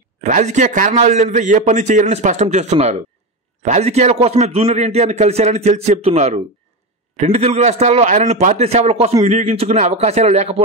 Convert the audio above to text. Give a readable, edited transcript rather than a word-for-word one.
రాజకీయ కారణాలు లేనిదే ఏ పని చేయరని స్పష్టం చేస్తున్నారు. రాజకీయాల కోసమే జూనియర్ ఎన్టీఆర్ని కలిశారని తేల్చి చెబుతున్నారు. రెండు తెలుగు రాష్ట్రాల్లో ఆయనను పార్టీ సేవల కోసం వినియోగించుకునే అవకాశాలు లేకపోవడం.